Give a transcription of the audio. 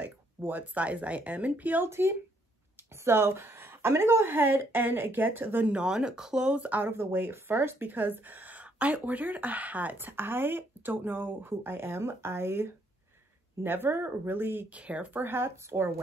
Like what size I am in PLT. So I'm gonna go ahead and get the non-clothes out of the way first because I ordered a hat. I don't know who I am. I never really care for hats or